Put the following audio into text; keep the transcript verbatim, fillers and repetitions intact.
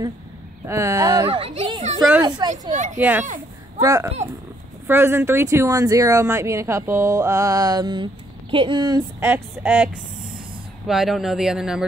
Uh, Oh, he, Frozen. Yeah. Fro- Frozen three two one zero might be in a couple. Um, Kittens X X. Well, I don't know the other number.